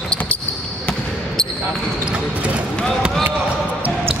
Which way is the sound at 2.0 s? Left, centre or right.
Centre.